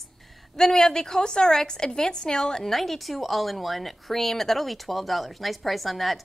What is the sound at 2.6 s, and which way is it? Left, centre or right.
A woman's voice, centre.